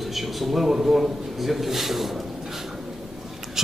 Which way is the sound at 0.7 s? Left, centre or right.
Centre.